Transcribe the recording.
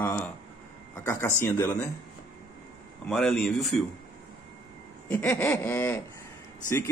A carcassinha dela, né? Amarelinha, viu, fio? Se